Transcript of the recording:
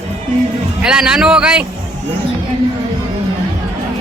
એલા નાનો કઈ.